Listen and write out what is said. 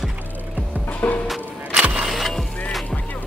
All day.